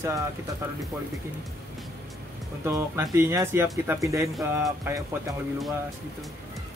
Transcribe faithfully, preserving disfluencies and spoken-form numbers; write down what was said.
Bisa kita taruh di polybag ini untuk nantinya siap kita pindahin ke kayak pot yang lebih luas gitu.